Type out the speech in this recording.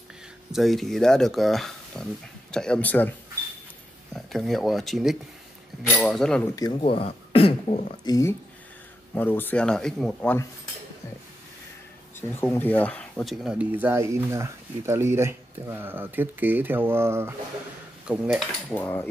Dây thì đã được chạy âm sườn. Đấy, thương hiệu Chinic, thương hiệu rất là nổi tiếng của Ý. Model xe là X1 One. Đấy. Trên khung thì có chữ là Design in Italy đây, tức là thiết kế theo công nghệ của.